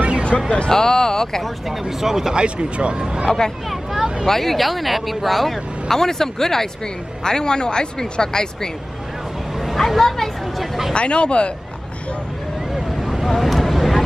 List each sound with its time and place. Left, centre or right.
0.3 s speech: left
1.7 s speech: centre
2.3 s speech: right
3.3 s speech: left
4.3 s speech: centre; by 8.5 s left
9.8 s speech: centre
10.9 s speech: left
12.7 s vehicle: centre
13.7 s a sound: centre